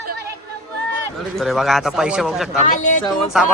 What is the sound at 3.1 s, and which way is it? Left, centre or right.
Speech, centre.